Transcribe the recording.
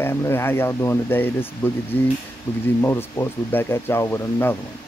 Family, how y'all doing today? This is Boogie G, Boogie G Motorsports. We're back at y'all with another one.